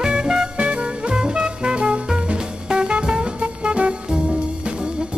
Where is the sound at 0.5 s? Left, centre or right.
Right.